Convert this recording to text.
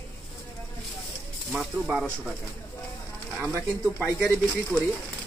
মাত্র 1200 টাকা। আমরা কিন্তু পাইকারি বিক্রি করি।